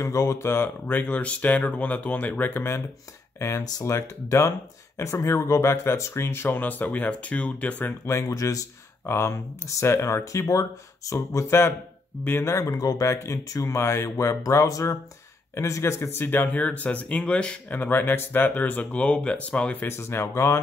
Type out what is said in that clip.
Going to go with the regular standard one, that the one they recommend, and select done. And from here we go back to that screen showing us that we have two different languages set in our keyboard. So with that being there, I'm going to go back into my web browser. And as you guys can see down here, it says English. And then right next to that, there is a globe. That smiley face is now gone.